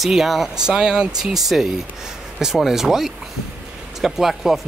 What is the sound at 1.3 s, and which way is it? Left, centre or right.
Speech, centre.